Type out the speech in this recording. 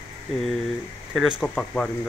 Teleskop akvaryumda.